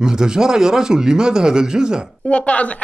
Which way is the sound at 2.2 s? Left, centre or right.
Left.